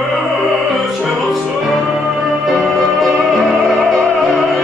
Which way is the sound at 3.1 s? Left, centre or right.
Centre.